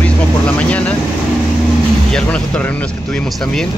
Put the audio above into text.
Turismo por la mañana y algunas otras reuniones que tuvimos también.